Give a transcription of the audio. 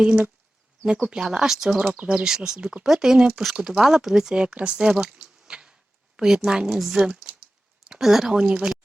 Її не купляла. Аж цього року вирішила собі купити і не пошкодувала. Подивіться, як красиво поєднання з пеларгонією.